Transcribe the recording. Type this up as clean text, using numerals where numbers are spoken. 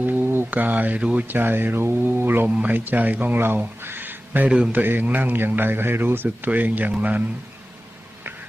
กายรู้ใจรู้ลมหายใจของเรา ไม่ลืมตัวเองนั่งอย่างใดก็ให้รู้สึกตัวเองอย่างนั้น